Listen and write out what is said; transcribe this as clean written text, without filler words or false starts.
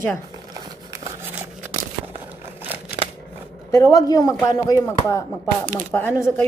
Siya. Pero wag yung magpaano kayo, magpa ano sa kayo.